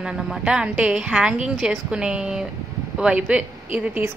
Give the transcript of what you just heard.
అన్నమాట. అంటే హ్యాంగింగ్ చేసుకునే వైపు ఇది.